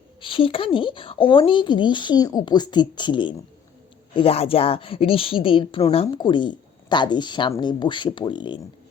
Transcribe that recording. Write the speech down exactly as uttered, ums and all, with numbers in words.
সেখানে অনেক ঋষি উপস্থিত ছিলেন। রাজা ঋষিদের প্রণাম করে তাদের সামনে বসে পড়লেন।